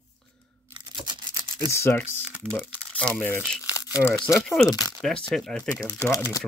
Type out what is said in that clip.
It sucks, but I'll manage. Alright, so that's probably the best hit I think I've gotten from